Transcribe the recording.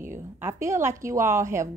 I feel like you all have